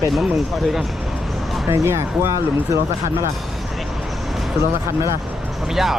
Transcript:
เป็นมั้งมึง ขอถือกัน แต่จริงๆอ่ะกูว่าหรือมึงซื้อรถสักคันไหมล่ะ ซื้อรถสักคันไหมล่ะ มันไม่ยาก